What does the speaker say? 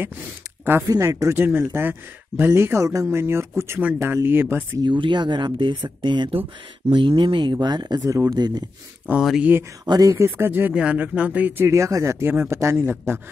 काफ़ी नाइट्रोजन मिलता है। भले ही cow dung manure कुछ मत डालिए, बस यूरिया अगर आप दे सकते हैं तो महीने में एक बार ज़रूर दे दें। और एक इसका जो है ध्यान रखना होता है, ये चिड़िया खा जाती है, हमें पता नहीं लगता।